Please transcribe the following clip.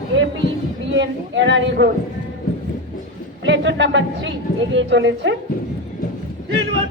APBN এরারিগোল। Platoon number 3 এগিয়ে চলেছে।